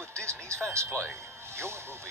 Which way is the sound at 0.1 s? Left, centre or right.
Right.